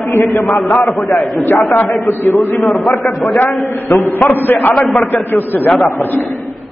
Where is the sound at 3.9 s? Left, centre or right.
Left.